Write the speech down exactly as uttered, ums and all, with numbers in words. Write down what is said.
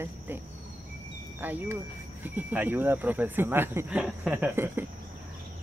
Este, ayuda. Ayuda profesional.